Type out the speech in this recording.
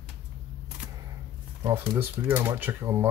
After this video, I might check it online.